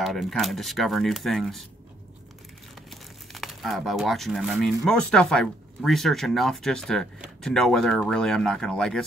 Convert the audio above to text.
And kind of discover new things by watching them. I mean, most stuff I research enough just to know whether really I'm not going to like it.